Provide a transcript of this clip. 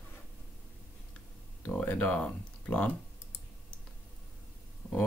Da er det planen. Og.